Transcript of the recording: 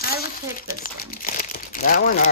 I would pick this one. That one? All